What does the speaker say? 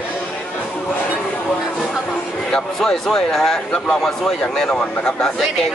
กับซ้วยๆนะฮะรับรองว่าซ้วยอย่างแน่นอนนะครับนะอย่าเก่ง